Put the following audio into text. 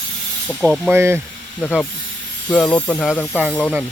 ประกอบใหม่นะครับ เพื่อลดปัญหาต่างๆเหล่านั้น